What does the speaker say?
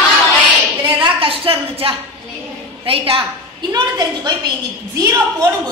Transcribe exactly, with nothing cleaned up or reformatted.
இதுல ஏதாவது கஷ்டம் இருந்துச்சா? ரைட்டா? இன்னொன்னு தெரிஞ்சுக்கோ, இப்ப இங்க ஜீரோ போடும்போது.